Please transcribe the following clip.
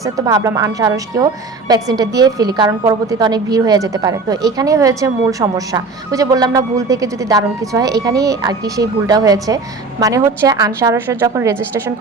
তো ভাবলাম আনসারসকেও ভ্যাকসিনটা দিয়ে ফেলি, কারণ পরবর্তীতে অনেক ভিড় হয়ে যেতে পারে। তো এখানেই হয়েছে মূল সমস্যা। ওই যে বললাম না, ভুল থেকে যদি দারুণ কিছু হয়, এখানেই আর কি সেই ভুলটা হয়েছে। মানে হচ্ছে আনসারসের যখন রেজিস্ট্রেশন